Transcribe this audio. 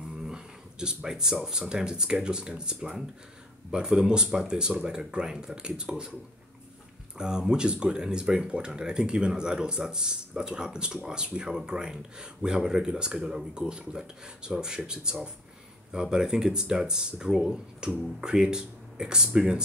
Just by itself. Sometimes it's scheduled, sometimes it's planned. But for the most part, there's sort of like a grind that kids go through, which is good and is very important. And I think even as adults, that's what happens to us. We have a grind. We have a regular schedule that we go through that sort of shapes itself. But I think it's dad's role to create experience.